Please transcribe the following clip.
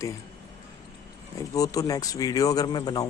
हैं। वो तो नेक्स्ट वीडियो अगर मैं बनाऊँ।